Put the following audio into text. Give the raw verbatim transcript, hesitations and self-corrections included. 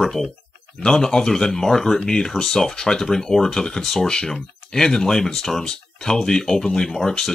None other than Margaret Mead herself tried to bring order to the consortium, and in layman's terms, tell the openly Marxist